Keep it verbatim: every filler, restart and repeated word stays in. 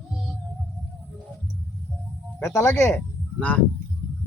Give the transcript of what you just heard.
ব্যথা লাগে? না।